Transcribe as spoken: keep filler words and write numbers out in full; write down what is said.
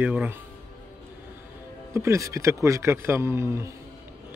Евро. Ну, в принципе, такой же, как там.